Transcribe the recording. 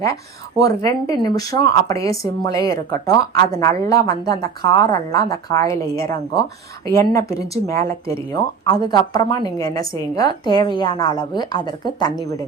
ஒரு 2 நிமிஷம் அப்படியே சிம்மிலே இருக்கட்டும். அது நல்லா வந்து அந்த காரெல்லாம் அந்த காயில் இறங்கும், எண்ணெய் பிரிஞ்சு மேலே தெரியும். அதுக்கப்புறமா நீங்கள் என்ன செய்யுங்க, தேவையான அளவு அதற்கு தண்ணி விடுங்க.